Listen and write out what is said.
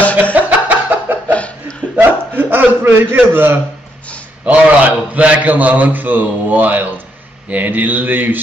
That was pretty good, though. Alright, we're back on the hunt for the wild. Andy Loose.